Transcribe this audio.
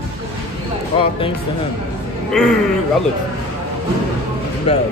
All thanks to him. I look, bro.